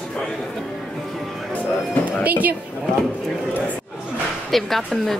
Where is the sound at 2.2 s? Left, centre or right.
Right.